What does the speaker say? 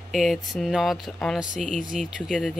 It's not honestly easy to get it.